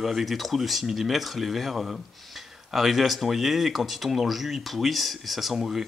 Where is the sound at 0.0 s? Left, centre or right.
Centre.